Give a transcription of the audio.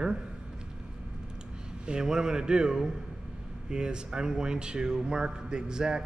And what I'm going to do is I'm going to mark the exact